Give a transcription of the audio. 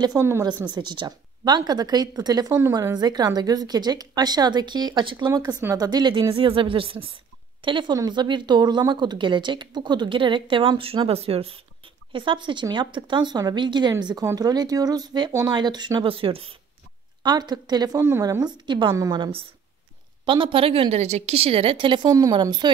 Telefon numarasını seçeceğim. Bankada kayıtlı telefon numaranız ekranda gözükecek. Aşağıdaki açıklama kısmına da dilediğinizi yazabilirsiniz. Telefonumuza bir doğrulama kodu gelecek. Bu kodu girerek devam tuşuna basıyoruz. Hesap seçimi yaptıktan sonra bilgilerimizi kontrol ediyoruz ve onayla tuşuna basıyoruz. Artık telefon numaramız IBAN numaramız. Bana para gönderecek kişilere telefon numaramı